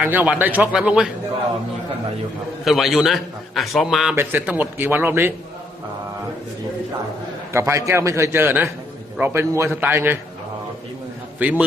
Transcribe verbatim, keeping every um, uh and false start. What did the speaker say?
ต่างจังหวัดได้ชกอะไรบ้างไหม ก็มีเคลื่อนไหวอยู่ครับ เคลื่อนไหวอยู่นะอ่ะซ้อมมาเบ็ดเสร็จทั้งหมดกี่วันรอบนี้ อ่าสี่ที่ได้ครับ กับพายแก้วไม่เคยเจอนะ เราเป็นมวยสไตล์ไง อ่าฝีมือครับ ฝีมือ